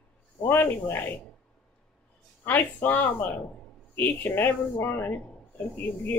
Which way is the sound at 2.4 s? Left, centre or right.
Left.